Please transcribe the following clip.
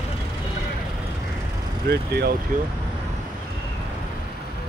Great day out here.